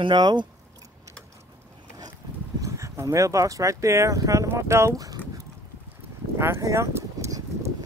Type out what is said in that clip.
No. My mailbox right there in front of my door. Right here.